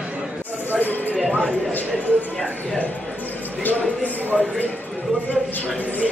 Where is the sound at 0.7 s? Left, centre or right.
Left.